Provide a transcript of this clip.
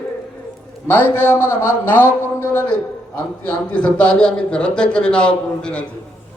माहीत आहे आम्हाला, नाव करून देऊ लागले. आमची सत्ता आली, आम्ही रद्द केली नाव करून देण्याची.